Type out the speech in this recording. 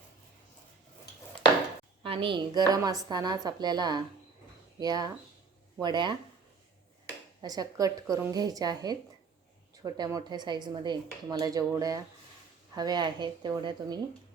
आणि गरम असतानाच आपल्याला या वड्या अशा कट करून घ्यायच्या आहेत. छोट्या मोठ्या साईजमध्ये तुम्हाला जेवढ्या हव्या आहेत तेवढ्या तुम्ही.